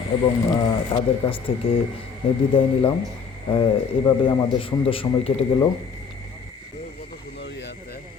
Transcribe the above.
এবং তাদের কাছ থেকে বিদায় নিলাম। এভাবে আমাদের সুন্দর সময় কেটে গেল। কত সুন্দর ইয়ে আছে।